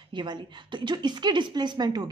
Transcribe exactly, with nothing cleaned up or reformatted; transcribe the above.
ये वाली, तो जो इसकी डिस्प्लेसमेंट होगी।